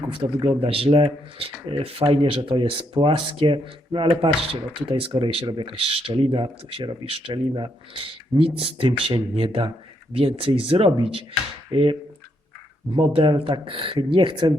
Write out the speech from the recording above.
To wygląda źle. Fajnie, że to jest płaskie, no ale patrzcie, no tutaj skoro się robi jakaś szczelina, tu się robi szczelina, nic z tym się nie da więcej zrobić. Model tak nie chcę.